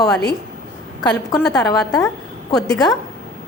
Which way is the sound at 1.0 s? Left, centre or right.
Centre.